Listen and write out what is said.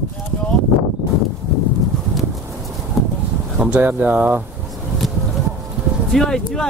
Dobře, Jarda. Střílej, střílej.